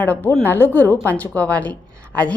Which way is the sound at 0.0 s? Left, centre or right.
Left.